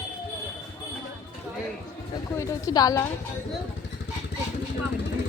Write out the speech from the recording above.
দেখো, এটা হচ্ছে ডালা।